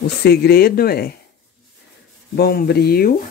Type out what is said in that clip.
O segredo é Bombril.